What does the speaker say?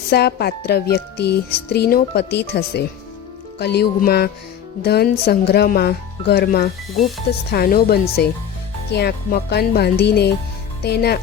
પાત્ર વ્યક્તિ સ્ત્રીનો પતિ થશે. કલિયુગમાં ધન સંગ્રહમાં ઘરમાં ગુપ્ત સ્થાનો બનશે. ક્યાંક મકાન બાંધીને તેના